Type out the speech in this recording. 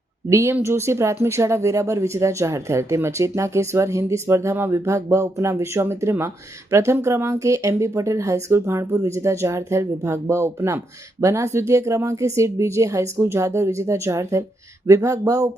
DM Joshi પ્રાથમિક શાળા વેરાબર વિજેતા જાહેર થયેલ. તેમજ ચેતના કે સ્વર હિન્દી સ્પર્ધામાં વિભાગ બ ઉપનામ વિશ્વામિત્રમાં પ્રથમ ક્રમાંકે MB Patel high school Bhanpur વિજેતા જાહેર થયેલ. વિભાગ બ ઉપનામ બનાસ દ્વિતીય ક્રમાંકે શેઠ બીજે હાઈસ્કૂલ જાદર વિજેતા જાહેર થયેલ. વિભાગ બ.